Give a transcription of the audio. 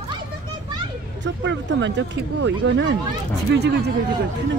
촛불부터 먼저 켜고 이거는 지글지글지글지글 타는.